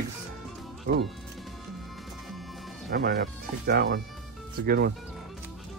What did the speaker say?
Ooh, I might have to take that one. It's a good one.